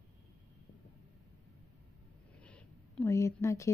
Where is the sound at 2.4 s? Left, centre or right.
Centre.